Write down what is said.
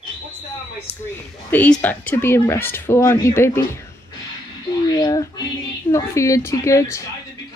But he's back to being restful, aren't you, baby? Yeah, not feeling too good.